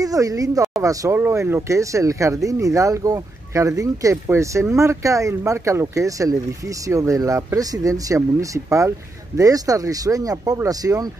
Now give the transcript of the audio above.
Y lindo Abasolo en lo que es el Jardín Hidalgo, jardín que pues enmarca lo que es el edificio de la presidencia municipal de esta risueña población.